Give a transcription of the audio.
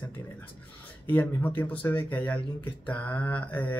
Centinelas. Y al mismo tiempo se ve que hay alguien que está